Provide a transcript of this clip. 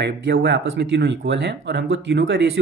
5 दिया हुआ है, आपस में तीनों इक्वल हैं और हमको तीनों का रेशियो।